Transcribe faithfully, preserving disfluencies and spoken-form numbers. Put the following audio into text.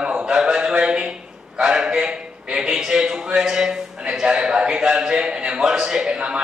ઉધાર બાજુ આવી, કારણ કે પેઢી છે ચૂકવે છે અને જ્યારે ભાગીદાર છે એને મળશે એના.